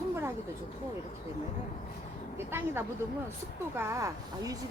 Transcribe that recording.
선물하기도 좋고 이렇게 되면은 이게 땅에다 묻으면 습도가 유지.